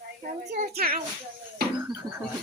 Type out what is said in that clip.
ผมชื่อชาย